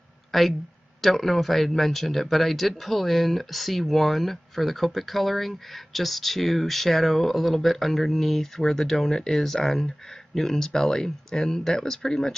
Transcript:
I don't know if I had mentioned it, but I did pull in C1 for the Copic coloring just to shadow a little bit underneath where the donut is on Newton's belly, and that was pretty much